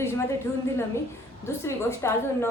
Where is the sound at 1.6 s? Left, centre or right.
Centre.